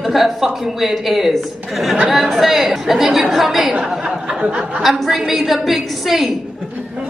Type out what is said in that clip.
Look at her fucking weird ears. You know what I'm saying? And then you come in and bring me the big C.